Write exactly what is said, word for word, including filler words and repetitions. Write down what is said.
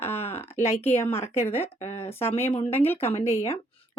Like ചെയ്യാൻ മറക്കരുത്. സമയമുണ്ടെങ്കിൽ കമൻറ്റ് ചെയ്യാം.